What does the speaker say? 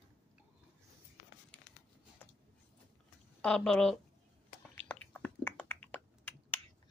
Albero.